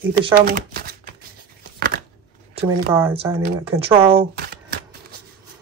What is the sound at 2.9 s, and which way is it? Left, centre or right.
Speech, centre.